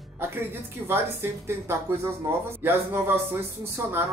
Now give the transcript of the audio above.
Acredito que vale sempre tentar coisas novas e as inovações funcionaram.